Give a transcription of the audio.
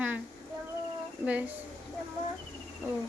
হ্যাঁ, বেশ। ও।